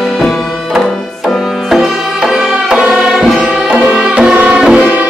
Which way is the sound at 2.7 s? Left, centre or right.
Centre.